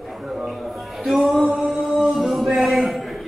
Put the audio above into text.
Tudo bem.